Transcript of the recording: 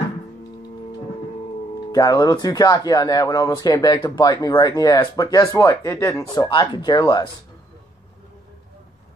Got a little too cocky on that one, almost came back to bite me right in the ass. But guess what? It didn't, so I could care less.